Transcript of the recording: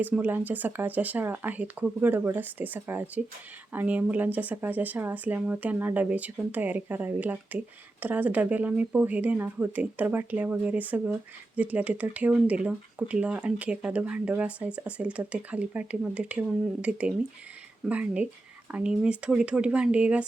मुलांच्या सकाळच्या शाळा आहेत, खूप गडबड असते सकाळची आणि मुलांच्या सकाळच्या शाळा असल्यामुळे त्यांना डब्याची पण तयारी करावी लागते. तर आज डब्याला मी पोहे देणार होते, तर बाटल्या वगैरे सगळं जिथल्या तिथं ठेवून दिलं. कुठलं आणखी एखादं भांडं घासायचं असेल तर ते खाली पाटीमध्ये ठेवून देते मी भांडे. आणि मी थोडी थोडी भांडी घास.